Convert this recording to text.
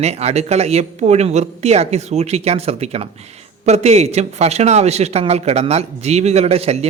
അടുക്കള എപ്പോഴും വൃത്തിയാക്കി സൂക്ഷിക്കാൻ ശ്രദ്ധിക്കണം. പ്രത്യേകിച്ചും ഭക്ഷണാവശിഷ്ടങ്ങൾ കിടന്നാൽ ജീവികളുടെ ശല്യം.